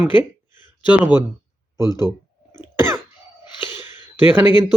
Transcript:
জনপদ বলতো। তো এখানে কিন্তু।